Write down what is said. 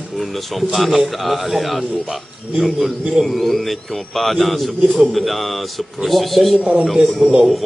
Ou ne sont pas aptes à aller à Touba. Donc nous n'étions pas dans ce processus. Donc nous pouvons.